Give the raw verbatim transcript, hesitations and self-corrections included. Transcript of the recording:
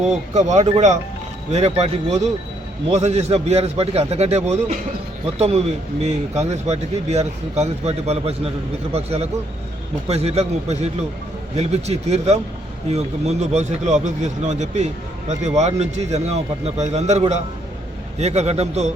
ఒక్క వార్డు కూడా వేరే పార్టీకి పోదు. మోసం చేసిన బీఆర్ఎస్ పార్టీకి అంతకంటే పోదు. మొత్తం మీ- మీ కాంగ్రెస్ పార్టీకి, బీఆర్ఎస్ కాంగ్రెస్ పార్టీ బలపరిచినటువంటి మిత్రపక్షాలకు ముప్పై సీట్లకు ముప్పై సీట్లు గెలిపించి తీరుతాం. ఈ యొక్క ముందు భవిష్యత్తులో అభివృద్ధి చేస్తున్నామని చెప్పి ప్రతి వార్డు నుంచి జనగామ పట్టణ ప్రజలందరూ కూడా ఏకకంఠంతో.